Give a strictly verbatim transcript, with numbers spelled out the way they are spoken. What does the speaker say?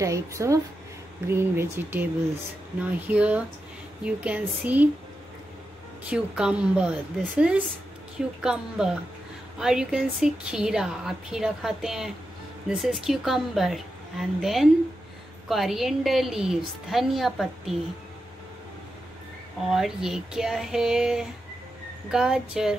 Types of green vegetables. Now here you can see cucumber. This is cucumber, or you can see khira. आप खीरा खाते हैं. This is cucumber. And then coriander leaves, धनिया पत्ती. और ये क्या है? गाजर।